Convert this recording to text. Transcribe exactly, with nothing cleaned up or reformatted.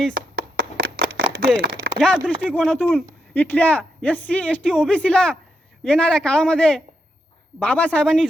दे. या दृष्टिकोनातून इथल्या S C, S T, O B सीला येणाऱ्या काळामध्ये बाबासाहेबांनी.